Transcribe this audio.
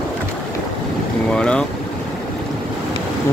Voilà.